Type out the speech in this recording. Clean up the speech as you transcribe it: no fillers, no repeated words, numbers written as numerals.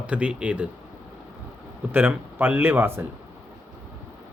പദ്ധതി ഏത്? ഉത്തരം പള്ളിവാസൽ.